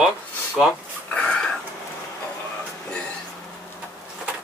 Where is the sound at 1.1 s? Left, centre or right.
Centre.